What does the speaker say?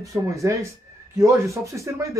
Pro seu Moisés, que hoje, só para vocês terem uma ideia,